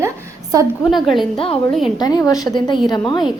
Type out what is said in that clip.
ಸದ್ಗುಣಗಳಿಂದ ಅವಳು 8ನೇ ವರ್ಷದಿಂದ ಈ ರಮಾ.